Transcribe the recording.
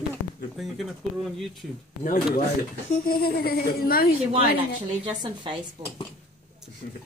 Then you're going to put it on YouTube. No way. She won't actually, just on Facebook.